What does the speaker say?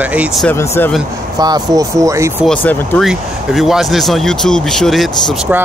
877-544-8473. If you're watching this on YouTube, be sure to hit the subscribe.